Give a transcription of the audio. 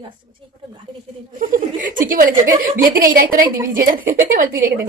আসছে, বলছে, এই কটা আগে রেখে দে না। ঠিকই বলেছে, ওকে বিয়ের দিন এই দায়িত্বটাই দিবি, যে যা দেবে বল তুই রেখে দে।